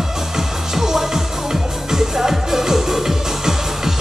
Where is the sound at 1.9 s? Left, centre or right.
Centre.